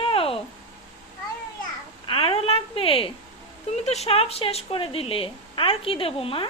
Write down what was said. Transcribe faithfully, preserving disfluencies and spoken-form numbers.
আরো লাগবে? তুমি তো সব শেষ করে দিলে, আর কি দেবো মা?